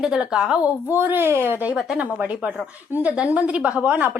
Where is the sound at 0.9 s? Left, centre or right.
Right.